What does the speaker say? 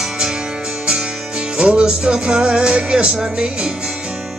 Full of stuff I guess I need.